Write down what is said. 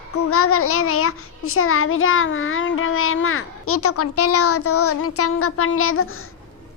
కుగాలేదయ్యా విశ్వదాభిరామ వినురవేమ. ఈత కొట్టలేదు, చంగ పండలేదు.